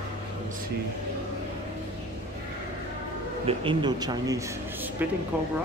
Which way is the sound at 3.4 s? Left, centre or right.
Centre.